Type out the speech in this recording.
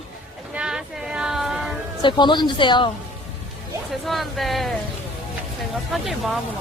안녕하세요. 제 번호 좀 주세요. 죄송한데 제가 사귈 마음은